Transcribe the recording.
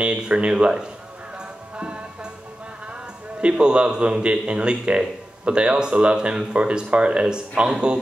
Need for new life. People love Lung Dit in Likei, but they also love him for his part as Uncle